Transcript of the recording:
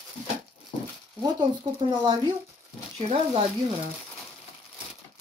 Вот он сколько наловил вчера за один раз.